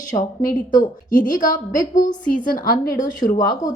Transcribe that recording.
Shock ನೀಡಿತ್ತು. ಇದೀಗ big boss season 12 ಶುರುವಾಗೋದು.